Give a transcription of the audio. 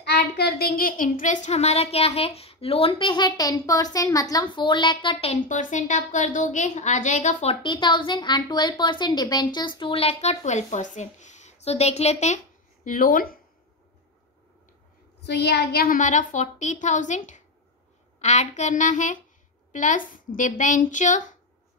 Add कर देंगे। Interest हमारा क्या है, लोन पे है 10%, मतलब 4 लाख का 10% आप कर दोगे, आ जाएगा 40,000 and 12% debentures 2 lakh का 12%। सो देख लेते हैं लोन। सो ये आ गया हमारा 40,000, ऐड करना है प्लस डिबेंचर।